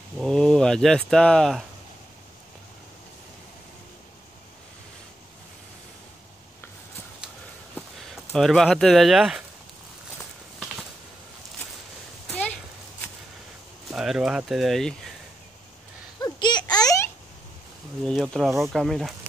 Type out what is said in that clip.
Oh, allá está. A ver, bájate de allá. ¿Qué? A ver, bájate de ahí. ¿Qué hay? Ahí hay otra roca, mira.